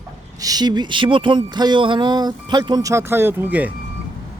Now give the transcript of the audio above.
15톤 타이어 하나, 8톤 차 타이어 2개.